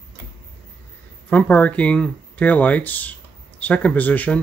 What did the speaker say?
Front parking, taillights, second position.